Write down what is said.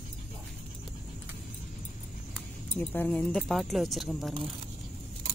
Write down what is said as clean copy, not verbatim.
இங்கே பாருங்கள், இந்த பாட்டில் வச்சுருக்கேன் பாருங்கள்.